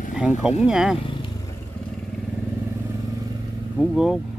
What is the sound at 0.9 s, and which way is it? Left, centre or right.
Vehicle, left.